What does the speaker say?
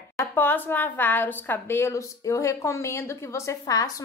Após lavar os cabelos, eu recomendo que você faça